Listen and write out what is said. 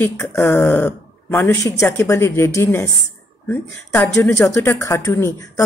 মানসিক যাকে বলে রেডিনেস, তার জন্য যতটা খাটুনি।